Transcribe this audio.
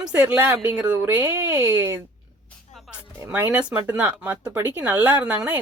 சரியில்லை அப்படிங்கிறது ஒரே மைனஸ் மட்டும்தான். மற்றபடிக்கு நல்லா இருந்தாங்கன்னா.